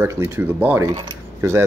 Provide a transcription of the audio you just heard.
Directly to the body, because as